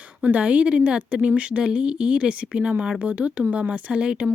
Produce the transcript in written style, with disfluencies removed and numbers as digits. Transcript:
ಒಂದು 5ರಿಂದ 10 ನಿಮಿಷದಲ್ಲಿ ಈ ರೆಸಿಪಿನ ಮಾಡ್ಬೋದು. ತುಂಬ ಮಸಾಲೆ ಐಟಮ್.